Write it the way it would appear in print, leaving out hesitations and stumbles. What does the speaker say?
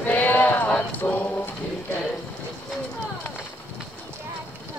Wer hat so viel Geld?